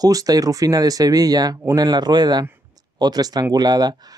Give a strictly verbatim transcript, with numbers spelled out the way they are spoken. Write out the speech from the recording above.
Justa y Rufina de Sevilla, una en la rueda, otra estrangulada.